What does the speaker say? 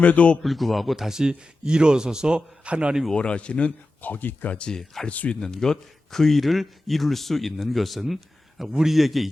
에도 불구하고 다시 일어서서 하나님 원하시는 거기까지 갈 수 있는 것, 그 일을 이룰 수 있는 것은 우리에게.